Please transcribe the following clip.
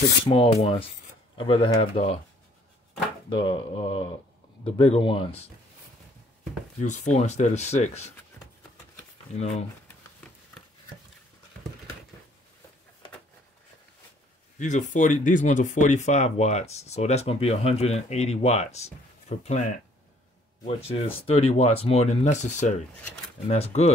Six small ones. I'd rather have the bigger ones. Use 4 instead of 6. You know. These are 40. These ones are 45 watts, so that's going to be 180 watts per plant, which is 30 watts more than necessary, and that's good.